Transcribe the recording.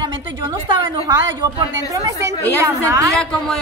Yo no estaba enojada, yo por dentro me sentía Ella se sentía como